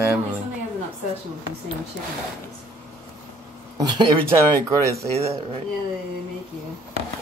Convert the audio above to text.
Family. Somebody has an obsession with you saying chicken wings. Every time I record, I say that, right? Yeah, they make you.